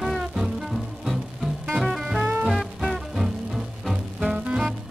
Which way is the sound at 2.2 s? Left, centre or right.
Right.